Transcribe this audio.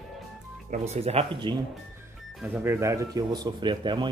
Pra vocês é rapidinho, mas a verdade é que eu vou sofrer até amanhã.